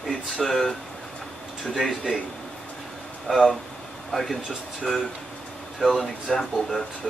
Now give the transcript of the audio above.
It's today's day. I can just tell an example that.